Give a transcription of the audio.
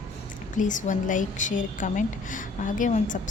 Please ಒಂದು like, share, comment, ಹಾಗೆ ಒಂದು.